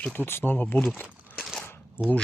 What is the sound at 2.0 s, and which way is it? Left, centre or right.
Speech, left.